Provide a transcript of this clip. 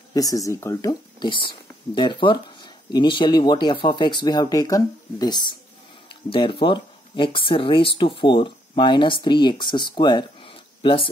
This is equal to this. Therefore, initially what f of x we have taken? This. Therefore, x raised to 4 minus 3x square plus